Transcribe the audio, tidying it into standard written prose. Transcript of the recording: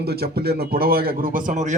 ಒಂದು ಚಪ್ಪಲಿಯನ್ನು ಕೊಡುವಾಗ ಗುರು ಬಸವಣ್ಣವರು.